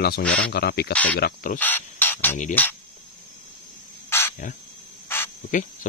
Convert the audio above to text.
Langsung nyerang karena pikat saya gerak terus. Nah, ini dia. Ya. Oke.